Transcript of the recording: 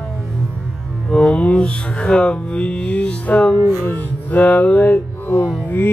No muska, widzisz tam dość daleko.